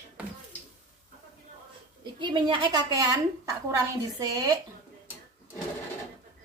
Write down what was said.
Iki minyaknya kakean, tak kurangi dhisik.